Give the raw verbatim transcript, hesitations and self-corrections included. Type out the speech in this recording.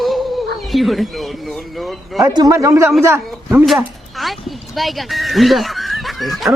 এই তুই মার, আমি যা, আমি যা, আমি যা। আমি যা।